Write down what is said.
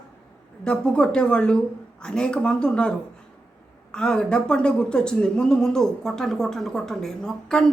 డప్పు కొట్టేవాళ్ళు అనేక మంది ఉన్నారు. ఆ డప్పు అంటే గుర్తొచ్చింది. ముందు ముందు కొట్టండి కొట్టండి కొట్టండి, నొక్కండి.